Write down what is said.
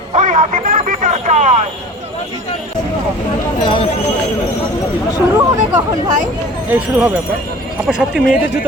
খুনি হাসিনার বিচার চাই। শুরু হবে কখন ভাই? এই শুরু হবে আপা। আপা, সব কি মেয়েদের জুতো?